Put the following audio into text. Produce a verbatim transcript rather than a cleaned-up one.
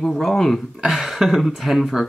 Were wrong. ten for a